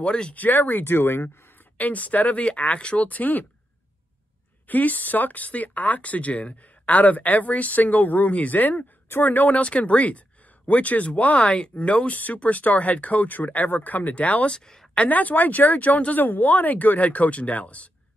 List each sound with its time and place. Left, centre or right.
0.0 s a woman's voice: left
0.3 s speech: left
1.8 s speech: left
3.1 s speech: left
4.6 s speech: left
9.6 s speech: left
14.5 s a woman's voice: centre
15.0 s speech: left